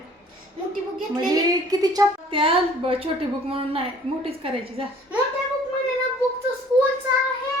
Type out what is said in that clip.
मोठी बुक घेतलेली. म्हणजे किती छाप त्या छोटी बुक म्हणून नाही, मोठीच करायची जा. मोठ्या बुक मध्ये ना, बुक तर स्कूलचा आहे.